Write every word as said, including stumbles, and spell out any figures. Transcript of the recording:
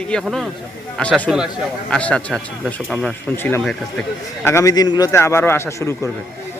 কি এখনো আসা শুরু? আচ্ছা আচ্ছা আচ্ছা। দর্শক, আমরা শুনছিলাম ভাইয়ের কাছ থেকে, আগামী দিনগুলোতে আবারও আসা শুরু করবে।